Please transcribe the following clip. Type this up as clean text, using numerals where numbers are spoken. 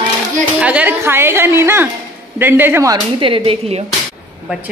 अगर खाएगा नहीं ना डंडे से मारूंगी तेरे, देख लियो। बच्चे।